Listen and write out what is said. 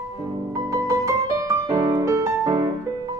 (no speech)